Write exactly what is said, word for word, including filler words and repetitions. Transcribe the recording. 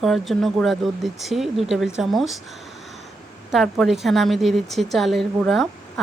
করার জন্য গুঁড়া দুধ দিচ্ছি দুই টেবিল চামচ। তারপর এখানে আমি দিয়ে দিচ্ছি চালের গুঁড়া।